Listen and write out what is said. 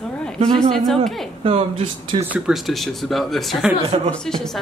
All right. No, no, no, it's okay. No, I'm just too superstitious about this right now. That's not superstitious.